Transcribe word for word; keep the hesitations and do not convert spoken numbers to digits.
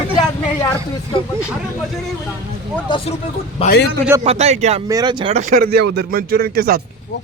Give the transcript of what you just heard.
आदमी है यार तू इसका. अरे मजे नहीं, वो दस रुपए को. भाई, तुझे पता है क्या, मेरा झगड़ा कर दिया उधर मंचूरियन के साथ.